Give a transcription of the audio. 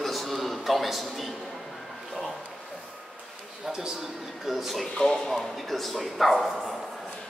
这个是高美湿地，哦，它就是一个水沟哈，一个水道啊。